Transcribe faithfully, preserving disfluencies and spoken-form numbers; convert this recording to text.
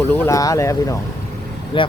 หรูหราแล้วพี่น้อง แล้ว.